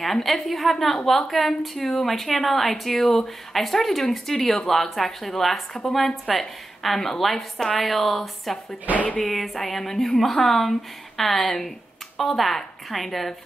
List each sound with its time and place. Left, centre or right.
0.0 s a woman's voice: centre
8.9 s speech: right
9.2 s a woman's voice: centre